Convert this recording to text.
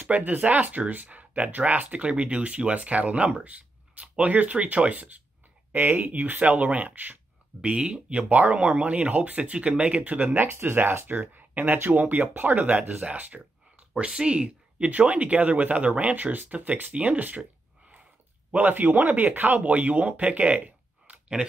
Disasters that drastically reduce U.S. cattle numbers? Well, here's three choices. A, you sell the ranch. B, you borrow more money in hopes that you can make it to the next disaster and that you won't be a part of that disaster. Or C, you join together with other ranchers to fix the industry. Well, if you want to be a cowboy, you won't pick A. And if